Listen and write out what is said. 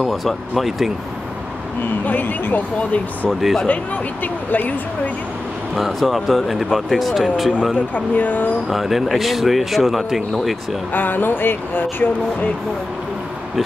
Was what? Not eating. Not eating for 4 days. 4 days. But then not eating like usual already. So after antibiotics and treatment, After come here, then X-ray show nothing, no eggs. Yeah. No egg, sure no egg, no anything.